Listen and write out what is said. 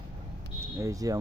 এই যে।